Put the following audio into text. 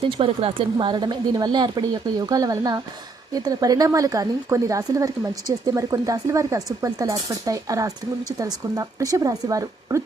నుంచి మరొక రాశిలోకి మారడమే. దీనివల్ల ఏర్పడే యొక్క యోగాల వలన ఇతర పరిణామాలు కానీ కొన్ని రాశుల వారికి మంచి చేస్తే మరి కొన్ని రాశుల వారికి అశుభ ఫలితాలు ఏర్పడతాయి. ఆ రాశుల గురించి తెలుసుకుందాం. వృషభ రాశి వారు.